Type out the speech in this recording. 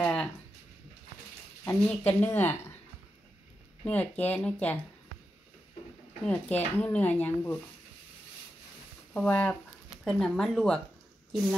อันนี้ก็เนื้อแกะเนาะจ้ะ เนื้อแกะหรือเนื้อหยังบุ เพราะว่าเพิ่นน่ะมาลวกจิ้มน้